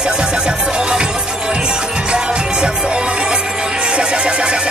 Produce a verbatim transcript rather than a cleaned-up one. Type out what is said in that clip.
Shout, shout, shout to all my lost boys. We rowdy. Shout to all my lost boys. Shout, shout, shout, shout.